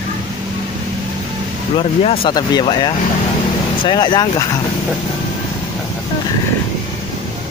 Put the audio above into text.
Luar biasa tapi ya Pak ya. Saya nggak nyangka.